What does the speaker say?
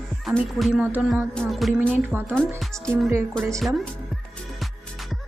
আমি 20 মিনিট মতন স্টিম করেছিলাম।